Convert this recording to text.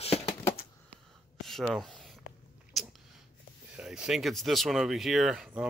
So I think it's this one over here.